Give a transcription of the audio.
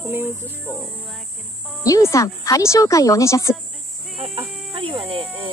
コメン移すか。ゆうさん、針紹介おねしゃす。あ、針はね、